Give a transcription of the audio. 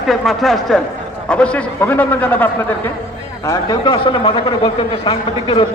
মাঠে আসছেন, অবশ্যই অভিনন্দন জানাবো আপনাদেরকে। কেউ কেউ আসলে মজা করে বলতেন যে সাংবাদিকদের।